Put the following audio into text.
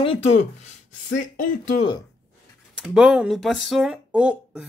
Honteux. C'est honteux. Bon, nous passons au